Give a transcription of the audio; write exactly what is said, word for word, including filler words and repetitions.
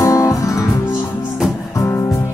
She's got.